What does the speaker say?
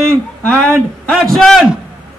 And action.